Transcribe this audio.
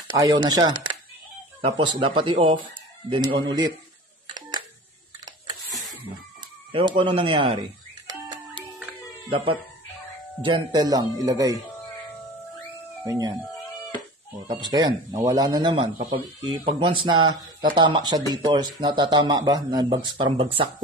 Ayaw na siya. Tapos dapat i-off, then i-on ulit. Ewan ko ano nangyari. Dapat gentle lang ilagay. Ganyan. O, tapos ganyan, nawala na naman. Pag once na tatama siya dito or natatama ba, na parang bagsak.